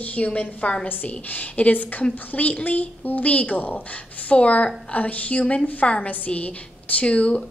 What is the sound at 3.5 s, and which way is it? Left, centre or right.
Speech, left.